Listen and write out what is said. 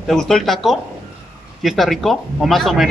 ¿Te gustó el taco? ¿Sí está rico? ¿O más o menos?